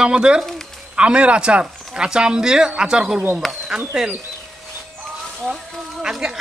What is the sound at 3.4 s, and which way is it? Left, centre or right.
Speech, centre.